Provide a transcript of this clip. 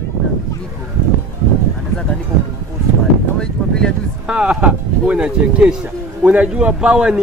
Niko anaweza kanipa uongozi pale. Kama hii Jumapili ya juzi. Unachekesha. Unajua power ni